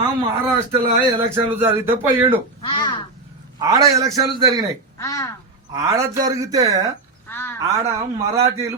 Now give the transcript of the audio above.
మహారాష్ట్రలో ఎలక్షన్లు జరిగితే పోయిండు. ఆడ ఎలక్షన్లు జరిగినాయి. ఆడ జరిగితే ఆడ మరాఠీలు.